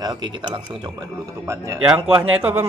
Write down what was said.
Ya, oke, kita langsung coba dulu ketupatnya. Yang kuahnya itu apa,